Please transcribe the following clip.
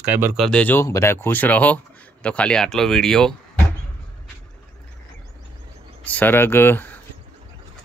Subscriber કરી દેજો, બધા ખુશ રહો. તો ખાલી આટલો વિડીયો સરગ.